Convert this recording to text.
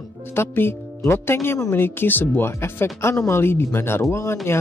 Tetapi lotengnya memiliki sebuah efek anomali di mana ruangannya